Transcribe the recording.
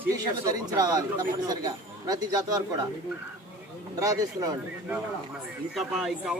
టీషర్ట్లు ధరించి రావాలి తప్పనిసరిగా ప్రతి జత వారు కూడా. డ్రా తీస్తున్నామండి. ఇంకా.